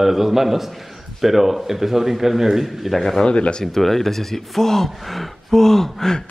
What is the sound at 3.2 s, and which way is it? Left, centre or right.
Speech, left.